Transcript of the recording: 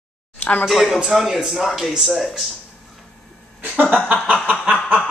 I'm recording. Dave, I'm telling you, it's not gay sex.